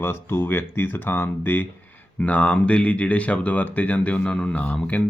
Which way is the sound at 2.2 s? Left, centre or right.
Centre.